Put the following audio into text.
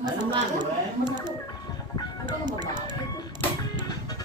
Nomor satu. Bukan nomor berapa itu?